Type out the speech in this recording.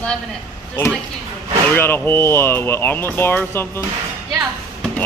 Loving it, just like usual. Oh, we got a whole, what, omelet bar or something? Yeah.